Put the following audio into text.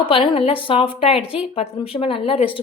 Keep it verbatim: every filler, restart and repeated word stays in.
பாருங்கள், நல்லா சாஃப்டாகிடுச்சு. பத்து நிமிஷமாக நல்லா ரெஸ்ட்.